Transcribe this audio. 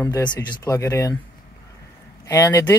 This, you just plug it in. And it did.